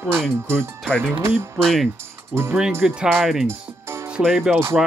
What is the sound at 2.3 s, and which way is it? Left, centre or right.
Speech, centre.